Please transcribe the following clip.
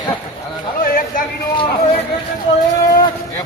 હાલો, એક દાગીનો.